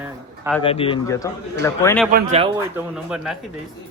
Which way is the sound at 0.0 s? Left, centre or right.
Centre.